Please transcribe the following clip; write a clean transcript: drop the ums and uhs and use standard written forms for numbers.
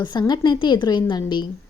సంఘటన అయితే ఎదురైందండి.